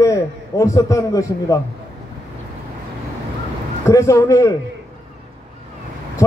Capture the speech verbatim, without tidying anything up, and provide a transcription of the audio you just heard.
없었다는 것입니다. 그래서 오늘